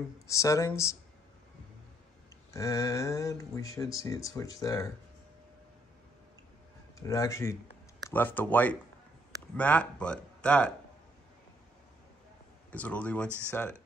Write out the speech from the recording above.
Settings, and we should see it switch there. It actually left the white matte, but that is what it'll do once you set it.